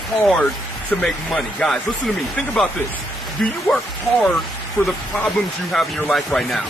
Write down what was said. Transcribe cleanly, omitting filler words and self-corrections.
Hard to make money? Guys, listen to me. Think about this. Do you work hard for the problems you have in your life right now?